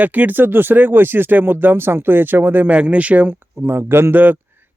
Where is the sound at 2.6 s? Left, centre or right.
Right.